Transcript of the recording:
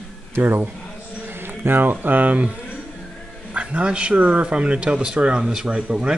Daredevil. Now, I'm not sure if I'm going to tell the story on this right, but when I